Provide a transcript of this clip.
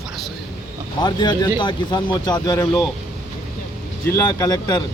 భారతీయ జనతా కిసాన్ మోర్చా ఆధ్వర్యంలో జిల్లా కలెక్టర్.